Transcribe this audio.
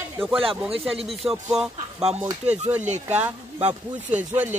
Lokola abongisali biso pont, bamoto ezoleka, bapusu ezoleka.